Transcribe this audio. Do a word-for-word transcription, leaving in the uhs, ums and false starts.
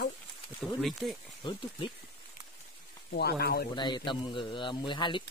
Chục lít, hơn chục lít. Wow, Hồ này tầm cỡ mười hai lít.